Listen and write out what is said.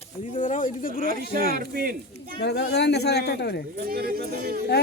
এদিকে দাঁড়াও, এদিকে ঘুরো। দাঁড়ান না স্যার, একটা একটা করে।